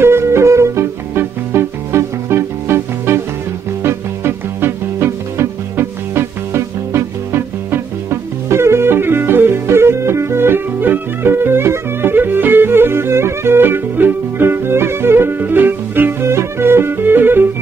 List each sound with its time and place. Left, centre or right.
0.0 s music: right